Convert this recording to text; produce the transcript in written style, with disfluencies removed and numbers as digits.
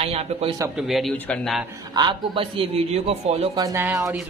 यहाँ पे कोई सॉफ्टवेयर यूज करना है, आपको बस ये वीडियो को फॉलो करना है और इस।